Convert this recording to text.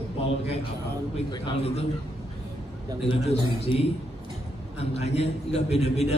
Pol kayak apa, quick count itu dengan asumsi angkanya nggak beda-beda.